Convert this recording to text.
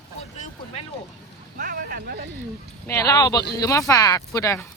ขุดลือขุดไหมลูก มามาหันมา แม่เราเอาบักอือมาฝากพุดอ่ะ